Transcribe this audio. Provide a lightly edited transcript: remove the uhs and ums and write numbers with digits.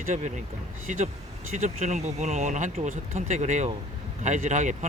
시접이니까 시접 주는 부분은 어느 한쪽을 선택을 해요. 가위질하기.